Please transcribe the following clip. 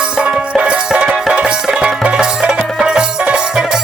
(no speech)